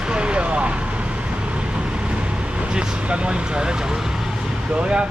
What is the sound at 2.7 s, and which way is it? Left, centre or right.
Speech, centre.